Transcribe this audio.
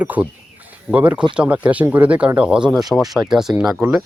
গমের খুদটা আমরা ক্র্যাশিং করে দিই, কারণ এটা হজমের সমস্যা হয় ক্র্যাশিং না করলে।